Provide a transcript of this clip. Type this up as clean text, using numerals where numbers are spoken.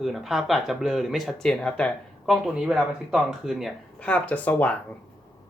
คืนนะภาพก็อาจจะเบลอหรือไม่ชัดเจนนะครับ แต่กล้องตัวนี้เวลาบันทึกตอนกลางคืนเนี่ยภาพจะสว่าง